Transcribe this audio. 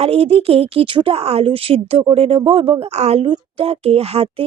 আর এদিকে কিছুটা আলু সিদ্ধ করে নেব এবং আলুটাকে হাতে।